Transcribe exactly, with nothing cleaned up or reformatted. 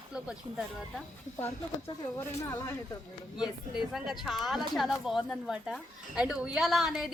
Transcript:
లోకి వచ్చిన తర్వాత. పార్క్లోకి వచ్చాక ఎవరైనా అలా అవుతారు మేడం. ఎస్, నిజంగా చాలా చాలా బాగుందన్నమాట. అండ్ ఉయ్యాల అనేది.